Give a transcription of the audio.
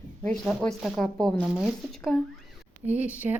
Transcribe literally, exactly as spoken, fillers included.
Вийшла ось така повна мисочка. І ще